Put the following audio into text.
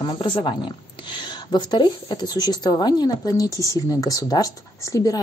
Образованием. Во-вторых, это существование на планете сильных государств с либеральным.